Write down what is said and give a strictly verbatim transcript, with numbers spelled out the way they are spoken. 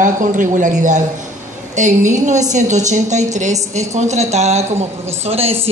Con regularidad. En mil novecientos ochenta y tres es contratada como profesora de